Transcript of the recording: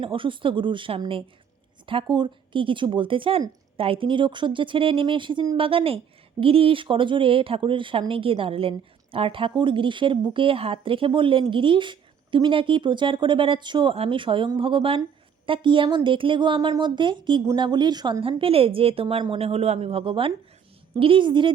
অসুস্থ গুরুর সামনে। ঠাকুর কি কিছু বলতে চান? তাই তিনি রোগশয্যা ছেড়ে নেমে এসেছেন বাগানে। গিরিশ করজোড়ে ঠাকুরের সামনে গিয়ে দাঁড়ালেন। আর ঠাকুর গিরিশের বুকে হাত রেখে বললেন, গিরিশ, তুমি নাকি প্রচার করে বেড়াচ্ছ আমি স্বয়ং ভগবান? তা কি এমন দেখলে গো আমার মধ্যে? কি গুণাবলীর সন্ধান পেলে যে তোমার মনে হলো আমি ভগবান? গিরিশ ধীরে